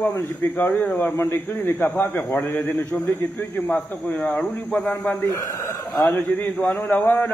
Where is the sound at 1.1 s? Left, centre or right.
Left.